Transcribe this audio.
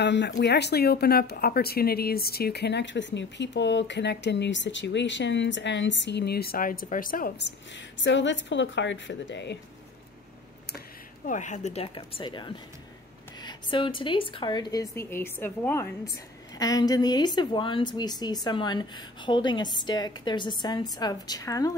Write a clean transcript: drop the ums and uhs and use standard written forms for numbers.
We actually open up opportunities to connect with new people, connect in new situations, and see new sides of ourselves. So let's pull a card for the day. Oh, I had the deck upside down. So today's card is the Ace of Wands. And in the Ace of Wands, we see someone holding a stick. There's a sense of channeling.